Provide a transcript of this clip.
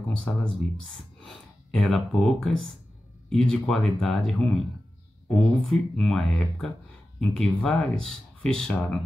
Com salas VIPs. Era poucas e de qualidade ruim. Houve uma época em que várias fecharam.